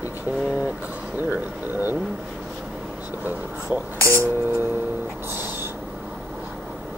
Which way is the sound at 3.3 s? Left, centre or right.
Right.